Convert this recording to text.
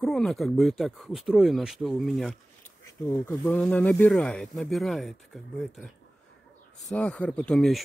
Крона как бы так устроена, что у меня, что как бы она набирает, как бы это сахар. Потом я еще